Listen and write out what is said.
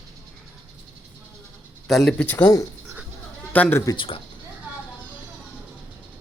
తల్లి పిచ్చుక, తండ్రి పిచ్చుక.